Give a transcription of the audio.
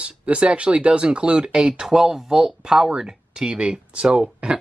This actually does include a 12-volt powered TV. So